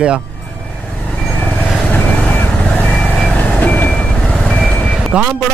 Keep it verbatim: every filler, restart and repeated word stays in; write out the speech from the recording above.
गया। काम पड़ा।